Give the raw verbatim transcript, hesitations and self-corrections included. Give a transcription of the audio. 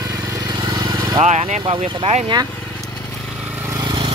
Rồi anh em vào việc thì báo em nhé.